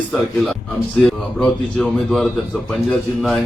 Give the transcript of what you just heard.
तारखेला आमचे अमरावतीचे उमेदवार, त्यांचं पंजा चिन्ह आहे.